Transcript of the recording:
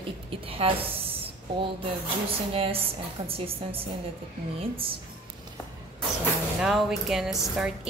It has all the juiciness and consistency that it needs. So now we're gonna start.